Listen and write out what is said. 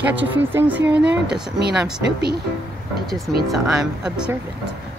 Catch a few things here and there. Doesn't mean I'm snoopy. It just means that I'm observant.